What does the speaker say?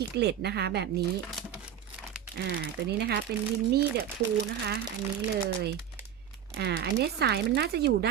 พิกเลตนะคะ แบบนี้ ตัวนี้นะคะเป็นวินนี่เดอะพูนะคะ อันนี้เลย อันนี้สายมันน่าจะอยู่